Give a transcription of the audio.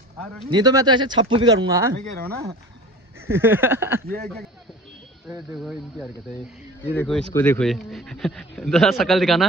नहीं तो मैं तो ऐसे छप्पू भी करूंगा। मैं कह रहा हूँ ना। ये क्या? ये देखो इनकी हरकत है, ये देखो इसको देखो, ये जरा शकल दिखाना।